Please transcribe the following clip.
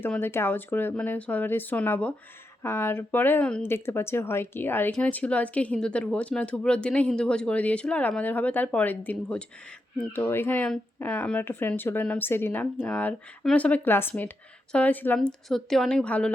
তোমাদেরকে আওয়াজ করে মানে সবারই শোনাবো। আর পরে দেখতে পাচ্ছি হয় কি। আর এখানে ছিল আজকে হিন্দুদের ভোজ, মানে থুবড়োর দিনে হিন্দু ভোজ করে দিয়েছিলো, আর আমাদের হবে তার পরের দিন ভোজ। তো এখানে আমার একটা ফ্রেন্ড ছিল, এর নাম সেলিনা, আর আমরা সবাই ক্লাসমেট সবাই ছিলাম। সত্যি অনেক ভালো।